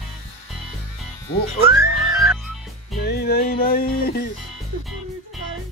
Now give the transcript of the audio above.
नहीं नहीं नहीं।